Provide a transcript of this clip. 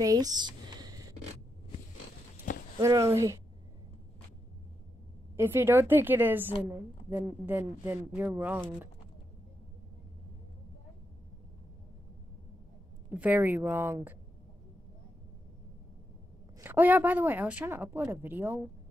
Face. Literally. If you don't think it is, then you're wrong. Very wrong. Oh yeah, by the way, I was trying to upload a video.